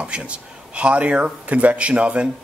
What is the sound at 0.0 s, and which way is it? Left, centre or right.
Speech, right.